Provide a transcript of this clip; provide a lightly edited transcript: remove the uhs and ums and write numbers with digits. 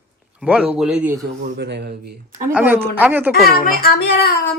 বল। ও বলেই দিয়েছে ও করবে না এভাবে বিয়ে। আমি করবো না। আমিও তো করবো না। আমি আর।